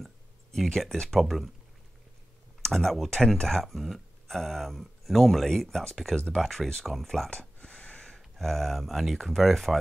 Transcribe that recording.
you get this problem, and that will tend to happen. Normally that's because the battery's gone flat, and you can verify